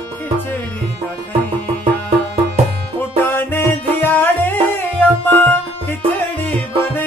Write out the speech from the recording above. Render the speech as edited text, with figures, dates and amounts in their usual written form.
खिचड़ी न खइयां। उटाने ध्याड़े अम्मा खिचड़ी।